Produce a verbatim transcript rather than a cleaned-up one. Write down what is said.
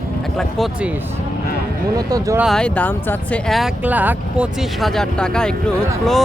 এক লাখ পঁচিশ। মূলত জোড়ায় দাম চাচ্ছে এক লাখ পঁচিশ হাজার টাকা। একটু ক্লো।